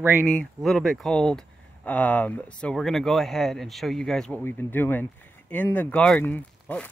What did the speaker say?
Rainy, a little bit cold. So we're gonna go ahead and show you guys what we've been doing in the garden. Oh,